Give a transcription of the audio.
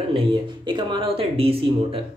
नहीं है। एक हमारा होता है डीसी मोटर।